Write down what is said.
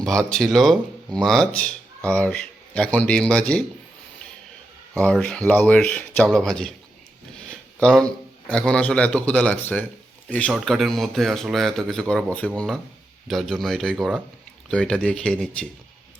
ভাত ছিল, মাছ, আর এখন ডিম ভাজি আর লাউয়ের চামড়া ভাজি। কারণ এখন আসলে এত ক্ষুধা লাগছে, এই শর্টকাটের মধ্যে আসলে এত কিছু করা পসিবল না, যার জন্য এটাই করা। তো এটা দিয়ে খেয়ে নিচ্ছি।